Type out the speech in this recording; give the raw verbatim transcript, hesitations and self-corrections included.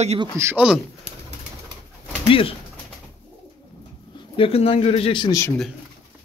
Gibi kuş. Alın. Bir. Yakından göreceksiniz şimdi.